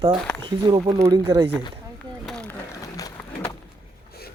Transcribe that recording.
आता ही जी रोपं लोडिंग करायची आहेत.